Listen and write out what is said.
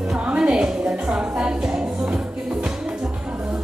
Promenade across that fence.